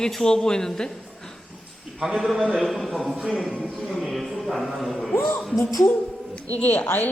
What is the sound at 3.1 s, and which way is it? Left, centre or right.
Speech, right.